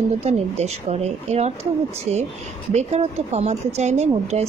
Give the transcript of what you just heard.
নির্দেশ করে। এর অর্থ হচ্ছে, বেকারত্ব কমাতে চাইলে মুদ্রা।